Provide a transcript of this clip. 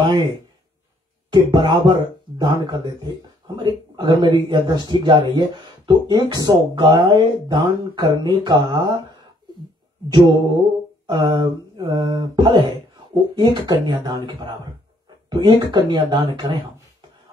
गाय के बराबर दान कर देते। हमारे अगर मेरी याददाश्त ठीक जा रही है तो 100 गाय दान करने का जो फल है वो एक कन्या दान के बराबर। तो एक कन्या दान करें हम।